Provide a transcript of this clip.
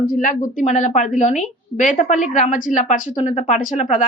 జిల్లా గుత్తి మండల పరిధిలోని బేతపల్లి గ్రామ జిల్లా పరిషత్ ఉన్నత పాఠశాల ప్రధాన